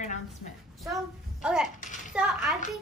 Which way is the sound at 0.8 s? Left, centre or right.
Centre.